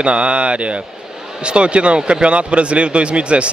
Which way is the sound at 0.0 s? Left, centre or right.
Right.